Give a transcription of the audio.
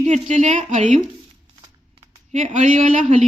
घेतलेले आहे अळीव. हे अळीवाला.